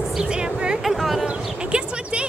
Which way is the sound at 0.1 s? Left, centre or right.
Centre.